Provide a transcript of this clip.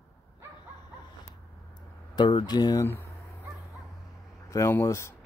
Third gen, filmless.